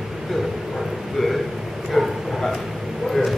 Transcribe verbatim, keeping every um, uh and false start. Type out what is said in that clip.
Good. Good. Good. Good.